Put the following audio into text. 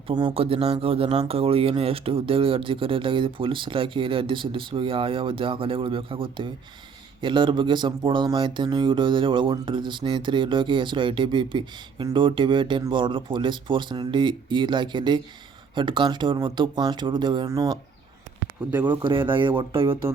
ಪ್ರಮುಖ ದಿನಾಂಕಗಳು ಏನು, ಎಷ್ಟು ಹುದ್ದೆಗಳಿಗೆ ಅರ್ಜಿ ಕರೆಯಲಾಗಿದೆ, ಪೊಲೀಸ್ ಇಲಾಖೆಯಲ್ಲಿ ಅರ್ಜಿ ಸಲ್ಲಿಸುವ ಯಾವ ಯಾವ ದಾಖಲೆಗಳು ಬೇಕಾಗುತ್ತವೆ, ಎಲ್ಲದರ ಬಗ್ಗೆ ಸಂಪೂರ್ಣವಾದ ಮಾಹಿತಿಯನ್ನು ಈ ವಿಡಿಯೋದಲ್ಲಿ ಒಳಗೊಂಡಿರುತ್ತೆ. ಸ್ನೇಹಿತರೆ, ಇಲಾಖೆಯ ಹೆಸರು ITBP, Indo Tibetan Border Police ಫೋರ್ಸ್ನಲ್ಲಿ. ಈ ಇಲಾಖೆಯಲ್ಲಿ ಹೆಡ್ ಕಾನ್ಸ್ಟೇಬಲ್ ಮತ್ತು ಕಾನ್ಸ್ಟೇಬಲ್ ಹುದ್ದೆಗಳು ಕರೆಯಲಾಗಿದೆ. ಒಟ್ಟು 51.